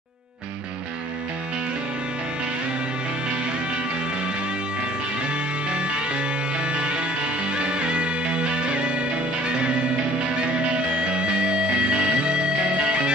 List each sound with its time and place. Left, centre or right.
5.7 s music: right